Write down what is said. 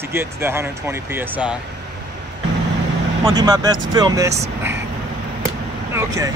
to get to the 120 PSI. I'm gonna do my best to film this. Okay.